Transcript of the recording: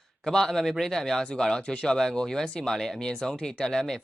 ကမ္ဘာ MMA ပရိသတ်အများစုကတော့ Joshua Van ကို UFC မှာလည်းအမြင့်ဆုံးထိတက်လှမ်းမဲ့